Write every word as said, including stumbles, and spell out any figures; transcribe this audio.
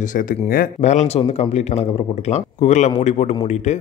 சேர்த்துக்குங்க. பேலன்ஸ் வந்து கம்ப்ளீட் ஆனதுக்கப்புறம் போட்டுக்கலாம். குக்கரில் மூடி போட்டு மூடிட்டு.